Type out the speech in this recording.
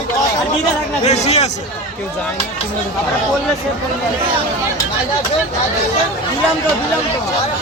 বেশি আছে। কেউ যায় না। দিলাম তো, দিলাম তো।